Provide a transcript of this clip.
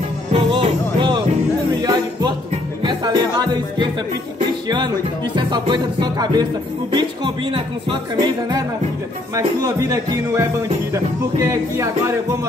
Uou, uou, uou, o melhor de Porto. Nessa levada eu esqueça, pique Cristiano, isso é só coisa da sua cabeça. O beat combina com sua camisa, né, minha filha? Mas sua vida aqui não é bandida, porque aqui agora eu vou